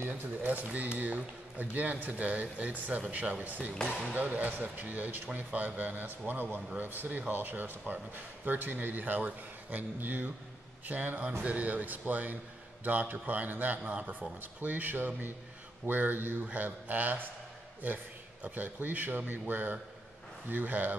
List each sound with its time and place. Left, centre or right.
0.1 s speech: right
18.4 s speech: right